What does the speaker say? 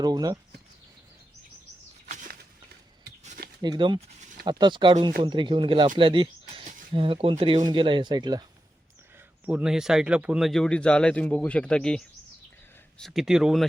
रोवणं एकदम आत्ताच काढून कोणतरी घेऊन गेला. आपल्या आधी कोणतरी येऊन गेला. ह्या साईडला पूर्ण, हे साईडला पूर्ण जेवढी जाल आहे, तुम्ही बघू शकता की किती रोवणं.